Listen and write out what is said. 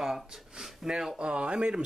Now, I made a